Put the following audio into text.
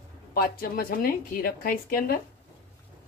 5 चम्मच हमने घी रखा है इसके अंदर।